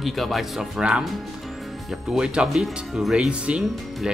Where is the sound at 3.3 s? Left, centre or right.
Right.